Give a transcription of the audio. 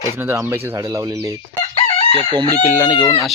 त्याच्यानंतर आंब्याची झाडं लावलेली आहेत किंवा कोंबडी पिल्लाने घेऊन अशा.